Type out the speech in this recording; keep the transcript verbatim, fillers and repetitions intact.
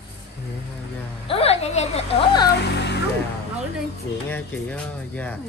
Vậy ha, dạ. Đúng rồi, vậy vậy đúng không? Dạ. Ngồi đi. Vậy nha chị ơi, dạ.